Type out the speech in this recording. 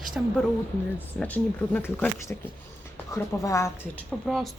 Jakiś tam brudny, znaczy nie brudny, tylko jakiś taki chropowaty, czy po prostu.